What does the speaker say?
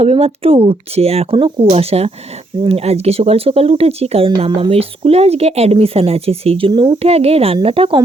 সবেমাত্র উঠছে, এখনও কুয়াশা। আজকে সকাল সকাল উঠেছি কারণ মামামের স্কুলে আজকে অ্যাডমিশান আছে, সেই জন্য উঠে আগে রান্নাটা কম।